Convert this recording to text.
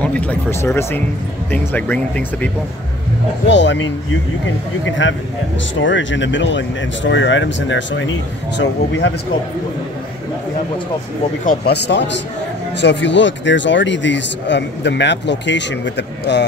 Only like for servicing things, like bringing things to people? Well, I mean, you can have storage in the middle and store your items in there. So what we have is called, we have what we call bus stops. So if you look, there's already these the map location with the.